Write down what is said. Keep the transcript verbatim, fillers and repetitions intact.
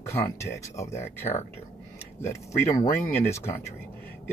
Context of their character. Let freedom ring in this country.